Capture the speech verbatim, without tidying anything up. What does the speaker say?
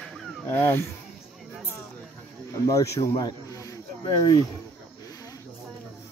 Um, emotional, mate. Very.